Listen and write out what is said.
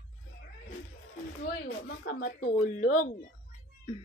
Uy, wa man ka matulog.